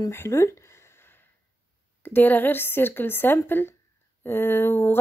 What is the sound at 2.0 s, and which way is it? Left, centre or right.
Speech, left.